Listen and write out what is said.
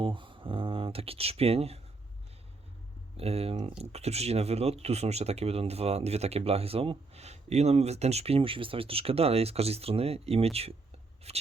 Taki trzpień, który przyjdzie na wylot. Tu są jeszcze takie, będą dwie takie blachy są. I ten trzpień musi wystawić troszkę dalej z każdej strony i mieć.